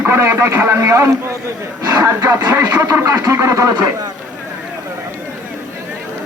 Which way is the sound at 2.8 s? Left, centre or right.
Right.